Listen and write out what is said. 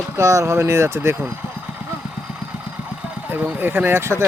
চমৎকারভাবে নিয়ে যাচ্ছে দেখুন। এবং এখানে একসাথে।